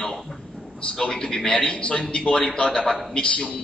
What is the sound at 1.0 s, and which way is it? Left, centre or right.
Speech, left.